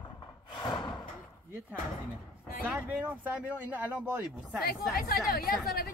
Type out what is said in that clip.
یه تنظیمه. سنگ بینم، سنگ بینم، این الان بادی بود. سنگ، سنگ، سنگ، یه ذره.